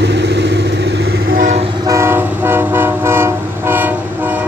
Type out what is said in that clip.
(no speech)